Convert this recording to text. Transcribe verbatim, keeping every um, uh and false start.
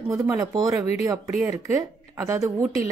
முதுமலை போகிற வீடியோ அப்படியே இருக்குது. அதாவது ஊட்டியில்.